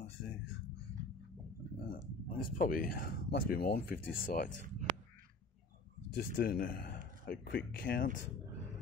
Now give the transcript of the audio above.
6. It's probably, must be more than 50 sites. Just doing a quick count.